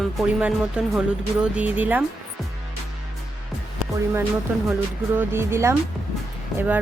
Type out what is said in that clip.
পরিমাণ মতন হলুদ গুঁড়ো দিয়ে দিলাম। পরিমাণ মতন হলুদ গুঁড়ো দিয়ে দিলাম। এবার।